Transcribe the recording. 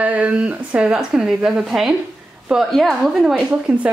So that's going to be a bit of a pain. But yeah, I'm loving the way it's looking so